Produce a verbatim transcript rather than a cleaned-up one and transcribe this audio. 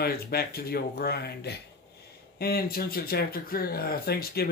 It's back to the old grind. And since it's after uh, Thanksgiving,